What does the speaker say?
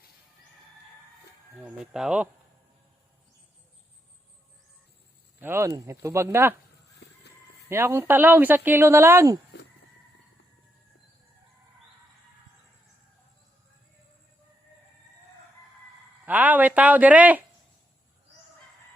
Oh, may tao. Yun, may tubag na. May akong talong, 1 kilo na lang. Ah, may tao dire.